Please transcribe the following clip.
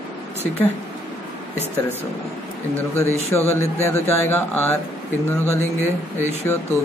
ठीक है, इस तरह से होगा। इन दोनों का रेशियो अगर लेते हैं तो क्या आएगा, आर, इन दोनों का लेंगे रेशियो तो।